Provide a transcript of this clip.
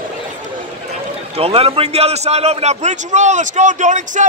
Don't let them bring the other side over. Now bridge and roll. Let's go. Don't accept.